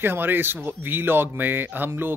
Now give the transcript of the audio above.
कि हमारे इस वीलॉग में हम लोग।